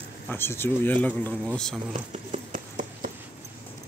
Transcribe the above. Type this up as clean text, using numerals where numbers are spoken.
ଆସିଛୁ, yellow colour bus ଆମର।